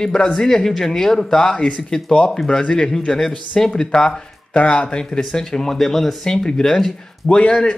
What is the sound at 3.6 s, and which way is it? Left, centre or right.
Speech, left.